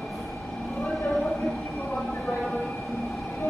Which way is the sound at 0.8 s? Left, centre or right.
Centre.